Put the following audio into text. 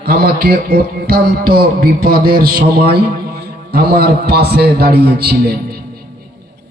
আমাকে অত্যন্ত বিপদের সময় আমার পাশে দাঁড়িয়েছিলেন।